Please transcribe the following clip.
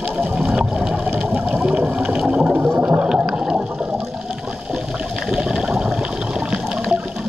(no speech)